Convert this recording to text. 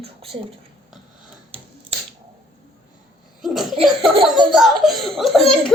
Çok sevdim. Onu da.